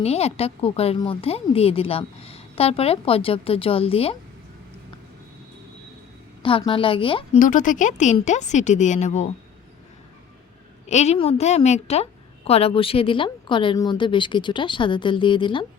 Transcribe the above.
নিয়ে একটা কুকারের মধ্যে দিয়ে দিলাম। তারপরে পর্যাপ্ত জল দিয়ে ঢাকনা লাগিয়ে 2 থেকে 3টে সিটি দিয়ে নেব। এরই মধ্যে আমি একটা কড়া বসিয়ে দিলাম। কড়াইয়ের মধ্যে বেশ কিছুটা সাদা তেল দিয়ে দিলাম।